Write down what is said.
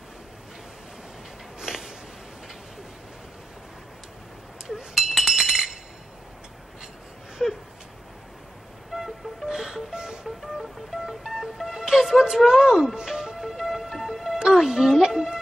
Cass, what's wrong? Oh, yeah, let me.